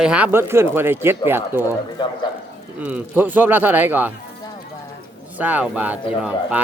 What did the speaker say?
หาเบิดขึ้นคนได้7-8ตัว ซบละเท่าไหร่ก่อน20 บาทพี่น้องปลา